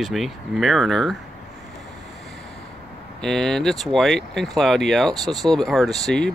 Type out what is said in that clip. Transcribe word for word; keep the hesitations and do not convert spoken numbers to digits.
Excuse me, Mariner. And it's white and cloudy out, so it's a little bit hard to see.